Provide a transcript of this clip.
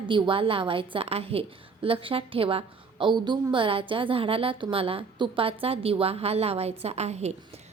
दिवा लावायचा आहे. लक्षात ठेवा, औदुंबराच्या झाडाला तुम्हाला तुपाचा दिवा हा लावायचा आहे.